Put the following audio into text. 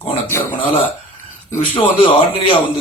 கோண தர்மனால விஷ்ணு வந்து ஆர்டினரியா வந்து.